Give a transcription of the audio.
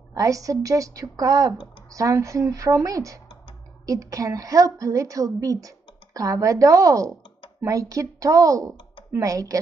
I suggest to carve something from it. It can help a little bit. Carve a doll, make it tall, make a